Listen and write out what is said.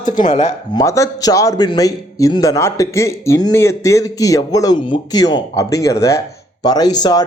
அதுக்கு மேலே மதச்சார்பின்மை இந்த நாட்டுக்கு இன்னைய தேதிக்கு எவ்வளவு முக்கியம் அப்படிங்கிறத பறைசாற்றி.